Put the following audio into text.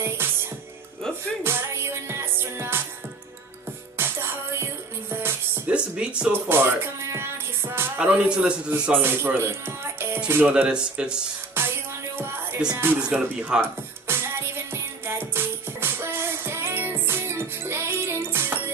We'll see. What are you, an astronaut? Got the whole universe. This beat so far, I don't need to listen to the song any further to know that it's this beat is gonna be hot. We're not even in that deep. We were dancing late into.